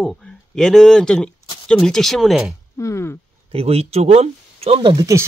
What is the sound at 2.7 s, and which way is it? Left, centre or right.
Speech, left.